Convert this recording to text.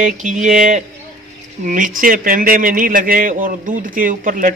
कि ये नीचे पेंदे में नहीं लगे और दूध के ऊपर।